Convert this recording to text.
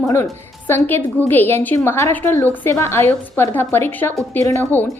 म्हणून संकेत घुगे यांची महाराष्ट्र लोकसेवा आयोग स्पर्धा परीक्षा उत्तीर्ण होऊन.